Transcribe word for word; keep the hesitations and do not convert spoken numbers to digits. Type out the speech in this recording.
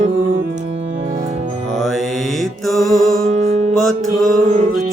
হয়তো পথ।